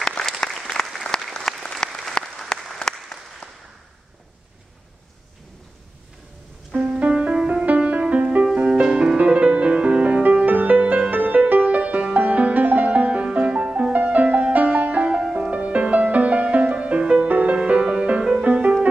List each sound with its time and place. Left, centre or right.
0.0 s applause: centre
1.1 s applause: centre
3.4 s a sound: left
6.8 s music: right
17.6 s music: right
18.5 s music: right